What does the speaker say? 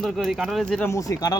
সুন্দর করে কাঁঠালের যেটা মুসি কাঁঠাল।